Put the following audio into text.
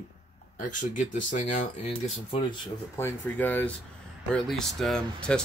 Actually get this thing out and get some footage of it playing for you guys, or at least test.